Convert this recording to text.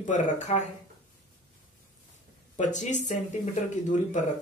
पर रखा है, 25 सेंटीमीटर की दूरी पर।